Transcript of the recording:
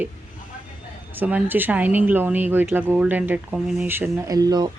So మంచి షైనింగ్లోని ఇగో ఇట్లా gold and red combination, yellow.